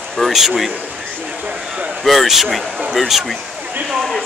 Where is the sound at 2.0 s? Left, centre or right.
Centre.